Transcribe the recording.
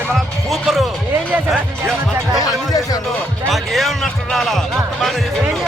Super. ఏం చేశారు? మాకేం నష్టం రాలా, మొత్తం బాగానే చేసిండు.